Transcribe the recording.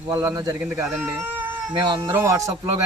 వలన జరిగింది కాదండి. మేము అందరం వాట్సాప్లో.